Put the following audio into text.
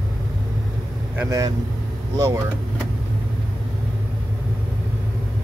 And then lower.